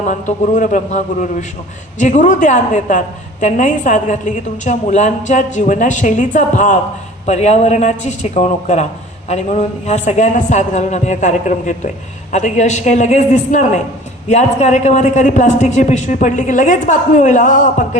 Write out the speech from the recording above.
मानतो, गुरुर ब्रह्मा गुरुर विष्णू. जे गुरु ज्ञान देतात त्यांनाही साथ घातली की तुमच्या मुलांच्या जीवनशैलीचा भाग पर्यावरणाची शिकवणूक करा. आणि म्हणून ह्या सगळ्यांना साथ घालून आम्ही हा कार्यक्रम घेतोय. आता यश काही लगेच दिसणार नाही. याच कार्यक्रमात एखादी प्लास्टिकची पिशवी पडली की लगेच बातमी होईल, हा पंकज.